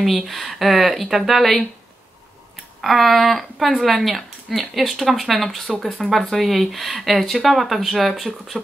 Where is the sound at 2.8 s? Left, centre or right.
Centre.